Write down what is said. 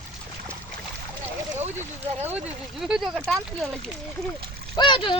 ওই যে, টান তুলে লাগছে। ওই যে।